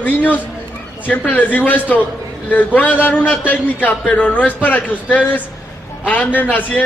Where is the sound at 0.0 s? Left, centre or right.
Left.